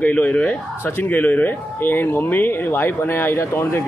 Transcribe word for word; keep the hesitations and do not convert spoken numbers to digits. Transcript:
ગયેલો એ રહ્યો, સચિન ગયેલો એ રહ્યો, એ એની મમ્મી, એની વાઈફ અને આ ત્રણ જે.